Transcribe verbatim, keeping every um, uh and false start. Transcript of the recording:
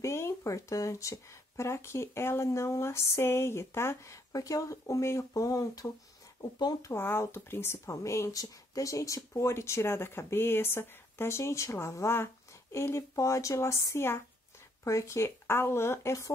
Bem importante para que ela não laceie, tá? Porque o, o meio ponto, o ponto alto principalmente, da gente pôr e tirar da cabeça, da gente lavar, ele pode lacear, porque a lã é